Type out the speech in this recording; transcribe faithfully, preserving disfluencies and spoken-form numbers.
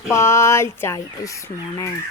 പാൽ ചായ. ഇഷ് മോനെ.